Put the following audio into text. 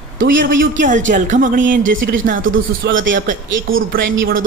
तो यार भाइयों क्या हालचाल, खमा घणी है, जय श्री कृष्णा। तो दोस्तों स्वागत है आपका एक और ब्रांड न्यू।